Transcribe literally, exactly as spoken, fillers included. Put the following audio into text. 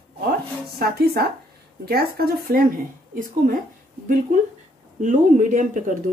और साथ ही साथ गैस का जो फ्लेम है इसको मैं बिल्कुल लो मीडियम पे कर दूंगी।